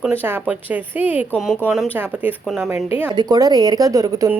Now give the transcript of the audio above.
చేప వచ్చేసి కొమ్ముకోణం చేప తీసుకున్నామండి. అది కూడా రేర్గా దొరుకుతుంది.